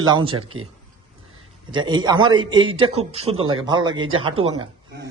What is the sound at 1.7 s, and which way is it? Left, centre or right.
A man's voice, centre.